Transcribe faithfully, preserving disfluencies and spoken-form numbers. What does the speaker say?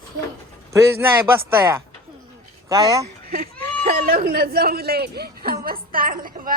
Fridge नाही, बसता या काय या? लग्न जमलंय, मस्त आणलंय.